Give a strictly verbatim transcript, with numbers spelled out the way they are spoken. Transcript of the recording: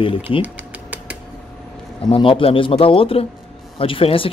Dele aqui. A manopla é a mesma da outra, com a diferença que